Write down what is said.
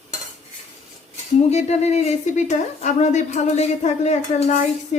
মুগের ডালের এই রেসিপিটা আপনাদের ভালো লেগে থাকলে একটা লাইক,